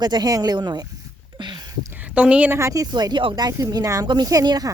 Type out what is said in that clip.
ก็จะแห้งเร็วหน่อย ตรงนี้นะคะ ที่สวยที่ออกได้คือมีน้ำก็มีแค่นี้แหละค่ะ